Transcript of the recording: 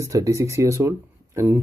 36 years old and